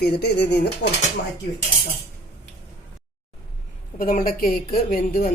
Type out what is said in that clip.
ചെയ്തിട്ട് ഇതിൽ നിന്ന് പുറത്ത് മാറ്റി വെക്കാം കേട്ടോ. അപ്പോൾ നമ്മളുടെ കേക്ക് വെന്ത്.